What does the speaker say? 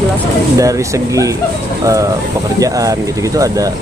Dari segi pekerjaan gitu-gitu ada.